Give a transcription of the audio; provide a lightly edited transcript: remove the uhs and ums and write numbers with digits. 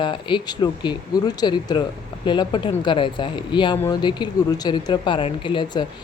एक श्लोकी गुरुचरित्र आपल्याला पठण करायचं आहे. यामुळं देखील गुरुचरित्र पारायण केल्याचं.